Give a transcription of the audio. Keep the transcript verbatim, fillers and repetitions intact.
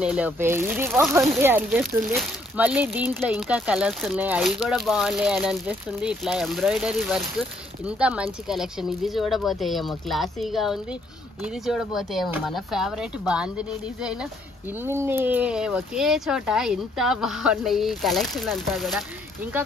లోపే ఇది బాగుంది అనిపిస్తుంది. మళ్ళీ దీంట్లో ఇంకా కలర్స్ ఉన్నాయి, అవి కూడా బాగున్నాయి అని అనిపిస్తుంది. ఇట్లా ఎంబ్రాయిడరీ వర్క్ ఇంత మంచి కలెక్షన్. ఇది చూడబోతే ఏమో క్లాసీగా ఉంది, ఇది చూడబోతే ఏమో మన ఫేవరెట్ బాందిని డిజైన్. ఇన్నిన్ని ఒకే చోట ఇంత బాగున్నాయి ఈ కలెక్షన్ అంతా కూడా. ఇంకా.